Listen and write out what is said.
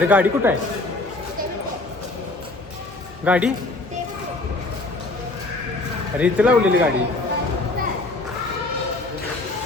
अरे, गाडी कुठं आहे गाडी? अरे, इथे लावलेली गाडी.